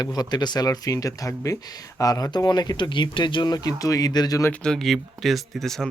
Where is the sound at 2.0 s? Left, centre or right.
Left.